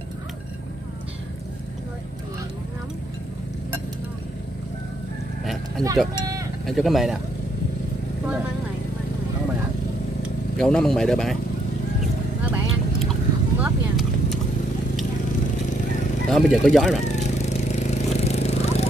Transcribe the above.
Nè, anh cho cái mè nè. Thôi ăn mè. Ăn mè hả? Rau nó ăn mè được bạn. Mời bạn ăn. Bóp nha. Đó, bây giờ có gió rồi.